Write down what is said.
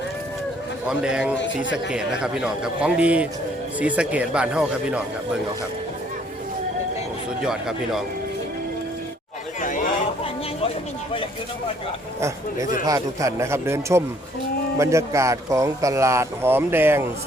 หอมแดงศรีสะเกษนะครับพี่น้องครับของดีศรีสะเกษบ้านเฮาครับพี่น้องครับเบิ่งเอาครับ โอ้สุดยอดครับพี่น้อง อ่ะเดี๋ยวจะพาทุกท่านนะครับ เดินชม บรรยากาศของตลาดหอมแดง